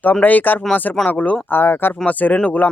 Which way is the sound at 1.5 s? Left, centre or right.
Left.